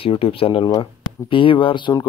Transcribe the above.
YouTube च्यानलमा। बिहिबार सुनको।